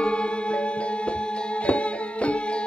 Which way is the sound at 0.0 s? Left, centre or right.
Left.